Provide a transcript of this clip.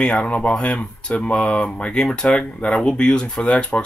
I don't know about him, to my gamer tag that I will be using for the Xbox.